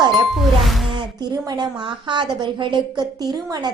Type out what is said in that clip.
வரப்போறாங்க. திருமணம் ஆகாதவர்களுக்கு திருமண